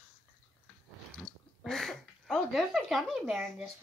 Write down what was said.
Oh, there's a gummy bear in this.